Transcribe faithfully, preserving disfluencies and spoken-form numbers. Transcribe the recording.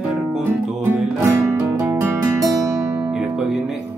Con todo el alma. Y después viene.